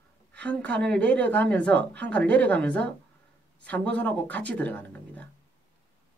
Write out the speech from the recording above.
한 칸을 내려가면서 3분선하고 같이 들어가는 겁니다.